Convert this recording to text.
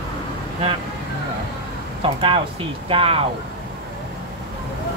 5 2949